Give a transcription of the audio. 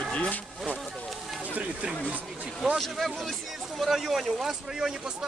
Хто живе в Голосіївському районі? У вас в районі поставили.